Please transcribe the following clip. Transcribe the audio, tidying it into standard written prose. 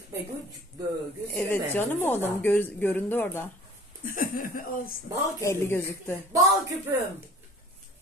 Evet canım oğlum, göründü orada. Olsun. Bal küpüm. Eli gözüktü. Bal küpüm.